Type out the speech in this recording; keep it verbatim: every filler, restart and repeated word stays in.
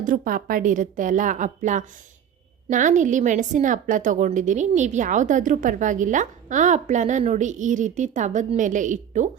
ಪಾಪಡ್ ಇರುತ್ತೆ ಅಲ್ಲ, ಹಪ್ಳ. ನಾನಿಲ್ಲಿ ಮೆಣಸಿನ ಹಪ್ಳ ತೊಗೊಂಡಿದ್ದೀನಿ, ನೀವು ಯಾವುದಾದ್ರೂ ಪರವಾಗಿಲ್ಲ. ಆ ಹಪ್ಳನ ನೋಡಿ ಈ ರೀತಿ ತವದ ಮೇಲೆ ಇಟ್ಟು.